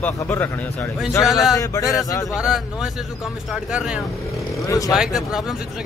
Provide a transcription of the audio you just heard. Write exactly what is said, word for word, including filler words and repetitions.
खबर रखने हो साढ़े। इंशाअल्लाह फिर असी दोबारा नौ से तो काम स्टार्ट कर रहे हैं। कोई माइक दा प्रॉब्लम सी। तुसें।